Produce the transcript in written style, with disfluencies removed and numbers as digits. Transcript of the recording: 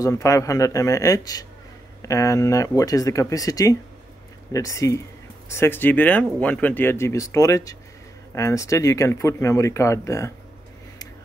500 mAh. And what is the capacity? Let's see, 6 GB RAM, 128 GB storage, and still you can put memory card there.